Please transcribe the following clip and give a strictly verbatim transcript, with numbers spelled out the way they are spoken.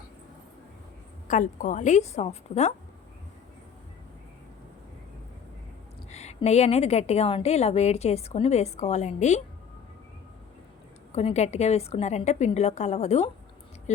కలుపుకోవాలి సాఫ్ట్గా. నెయ్యి అనేది గట్టిగా ఉంటే ఇలా వేడి చేసుకొని వేసుకోవాలండి. కొంచెం గట్టిగా వేసుకున్నారంటే పిండిలో కలవదు.